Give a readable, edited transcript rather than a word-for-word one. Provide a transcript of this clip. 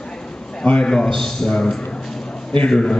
I had lost Andrew and I.